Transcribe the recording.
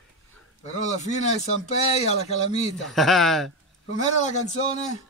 Però alla fine è Sampei alla calamita. Com'era la canzone?